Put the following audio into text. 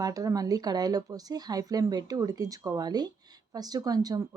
Water మళ్ళీ కడాయిలో పోసి హై ఫ్లేమ్ పెట్టి ఉడికించుకోవాలి. ఫస్ట్ కొంచెం.